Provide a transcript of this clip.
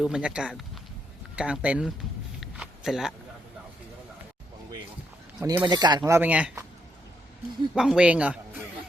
ดูบรรยากาศ กลางเต็นท์ เสร็จแล้ว วังเวง วันนี้บรรยากาศของเราเป็นไง วังเวงเหรอ วังเวง